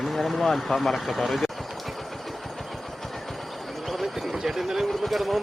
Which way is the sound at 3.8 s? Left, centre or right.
Centre.